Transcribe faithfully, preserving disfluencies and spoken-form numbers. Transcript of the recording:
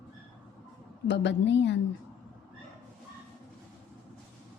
Babad na yan.